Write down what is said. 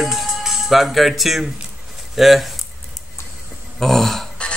Vanguard team. Yeah. Oh.